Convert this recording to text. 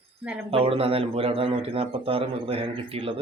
അവിടെ നിന്നാണ് നിലമ്പൂർ, അവിടെ 146 മൃതദേഹം കിട്ടിയുള്ളത്.